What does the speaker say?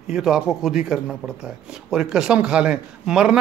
ये तो आपको खुद ही करना पड़ता है। और एक कसम खा लें, मरना।